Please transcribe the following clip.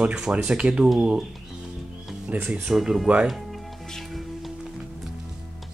De fora. Esse aqui é do Defensor do Uruguai.